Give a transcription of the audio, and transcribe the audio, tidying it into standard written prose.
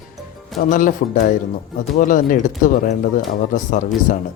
നല്ല ഫുഡായിരുന്നു. അതുപോലെ തന്നെ എടുത്തു പറയേണ്ടത് അവരുടെ സർവീസാണ്.